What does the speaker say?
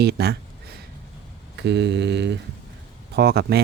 ดนะ คือ พ่อกับแม่